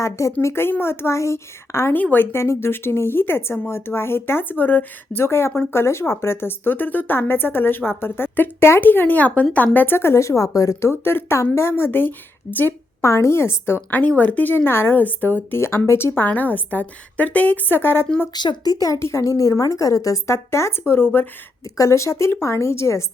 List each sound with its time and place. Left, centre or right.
0.0 s a woman's voice: left
0.4 s speech: left
2.0 s speech: left
2.3 s speech: left
9.7 s a woman's voice: left
10.8 s speech: left
13.0 s speech: left
14.0 s speech: left
18.3 s speech: left
18.9 s a woman's voice: left
20.3 s speech: left
21.8 s a woman's voice: left